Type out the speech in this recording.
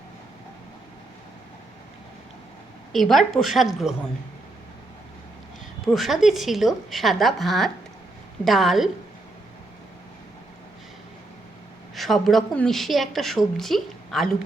এবার প্রসাদ গ্রহণ। প্রসাদে ছিল সাদা ভাত, ডাল, সব রকম মিশিয়ে একটা সবজি, আলু।